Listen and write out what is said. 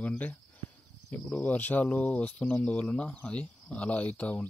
ఎందుకంటే ఇప్పుడు వర్షాలు వస్తున్నందువలన అవి అలా అవుతూ ఉంటాయి.